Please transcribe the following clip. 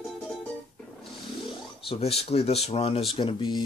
So basically this run is going to be